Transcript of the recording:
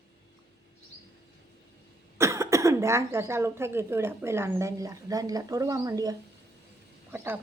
Dance ચાલુ થઈ ગઈ તોડ્યા પહેલાં દાંડલા, તો દાંડલા તોડવા માંડ્યા ફટાફટ.